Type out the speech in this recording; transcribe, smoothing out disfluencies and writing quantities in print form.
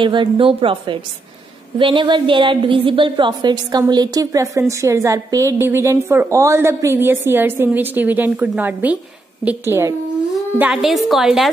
Were no profits. Whenever there are divisible profits, cumulative preference shares are paid dividend for all the previous years in which dividend could not be declared. That is called as